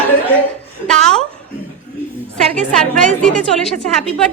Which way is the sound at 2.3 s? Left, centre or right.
Centre.